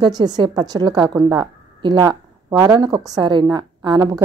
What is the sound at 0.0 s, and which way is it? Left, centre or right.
A woman's voice, centre.